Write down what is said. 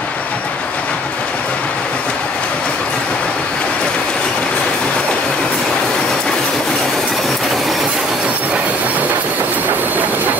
(no speech)